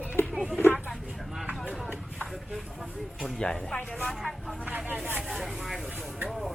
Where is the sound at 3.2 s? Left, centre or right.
Centre.